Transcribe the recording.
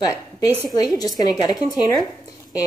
But basically, you're just going to get a container.